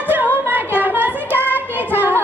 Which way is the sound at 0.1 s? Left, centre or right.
Right.